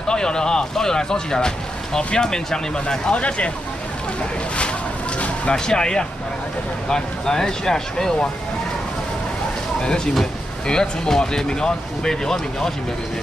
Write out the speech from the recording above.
都有了哈，都有来收起来来，哦，不要勉强你们来。好，谢谢。来下一样，来来下下一碗，来这是卖，因为存无偌济物件，我有卖著我物件，我是卖。